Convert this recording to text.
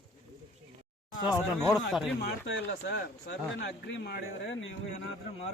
ಅವ್ರನ್ನ ನೋಡಿಸ್ತಾರೆ. ಅಗ್ರಿ ಮಾಡ್ತಾ ಇಲ್ಲ ಸರ್. ಸರ್ವೆನ ಅಗ್ರಿ ಮಾಡಿದ್ರೆ ನೀವು ಏನಾದ್ರೂ.